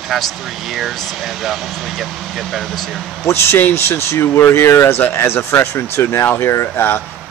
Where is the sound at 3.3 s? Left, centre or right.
Left.